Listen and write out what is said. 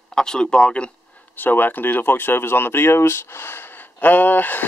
Absolute bargain. So I can do the voiceovers on the videos.